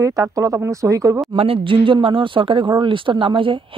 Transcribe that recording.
তাৰ তলত আপুনি চহী কৰিব। মানে যোনজন মানুহৰ চৰকাৰী ঘৰৰ লিষ্টত নাম আহিছে।